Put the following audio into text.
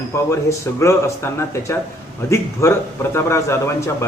Manpower हे सगळं असताना त्याच्यात अधिक भर प्रतापराव जाधवांच्या.